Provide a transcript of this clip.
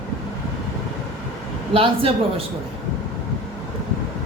লাংসে প্রবেশ করে।